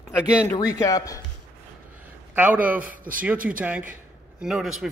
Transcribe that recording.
Again, to recap, out of the CO2 tank, and notice we've